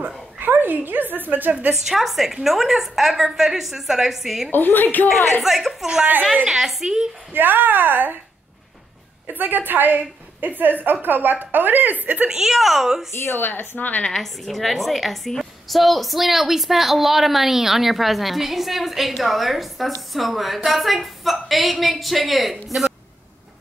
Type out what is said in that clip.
How do you use this much of this chapstick? No one has ever finished this that I've seen. Oh my god. And it's like flat. Is that an Essie? Yeah. It's like a type. It says Okawat. Oh, it is. It's an EOS. EOS, not an Essie. Did I just say Essie? So, Selena, we spent a lot of money on your present. Didn't you say it was $8? That's so much. That's like 8 McChickens. No,